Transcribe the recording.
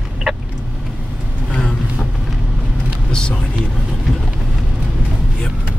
This side here, by the look of it. Yep.